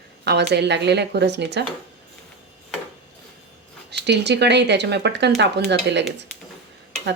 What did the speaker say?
आवाज यायला लागलेला आहे खुरसणीचा. स्टीलची कढई त्याच्यामुळे पटकन तापून जाते लगेच.